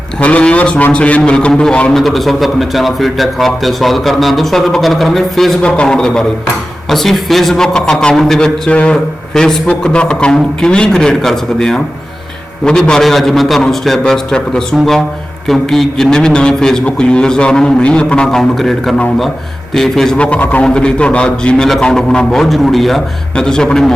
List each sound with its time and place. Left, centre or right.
0.2 s a man's voice: centre